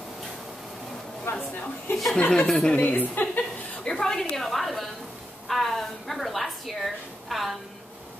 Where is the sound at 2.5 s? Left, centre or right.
Centre.